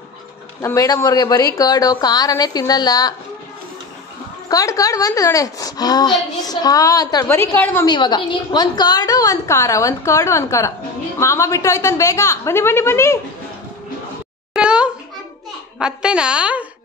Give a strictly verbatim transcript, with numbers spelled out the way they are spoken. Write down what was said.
ನಮ್ಮ ಮೇಡಮ್ ಅವ್ರಿಗೆ ಬರೀ ಕರ್ಡು, ಖಾರನೇ ತಿನ್ನಲ್ಲ. ಕರ್ಡ್ ಕರ್ಡ್ ಬಂತು ನೋಡಿ. ಹಾ ಹಾ ಅಂತ ಬರೀ ಕರ್ಡ್ ಮಮ್ಮಿ. ಇವಾಗ ಒಂದ್ ಕರ್ಡು ಒಂದ್ ಖಾರ, ಒಂದ್ ಕರ್ಡು ಒಂದ್ ಖಾರ. ಮಾಮ ಬಿಟ್ಟು ಹೋಯ್ತಾನ ಬೇಗ. ಬನ್ನಿ ಬನ್ನಿ ಬನ್ನಿ. ಅತ್ತೆನಾ?